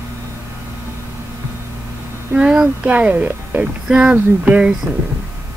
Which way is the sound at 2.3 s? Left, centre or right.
Centre.